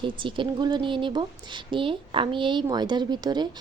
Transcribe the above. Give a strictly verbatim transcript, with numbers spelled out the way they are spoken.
সেই চিকেনগুলো নিয়ে নেব। নিয়ে আমি এই ময়দার ভিতরে।